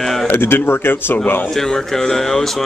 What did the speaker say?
It didn't work out so well. It didn't work out. I always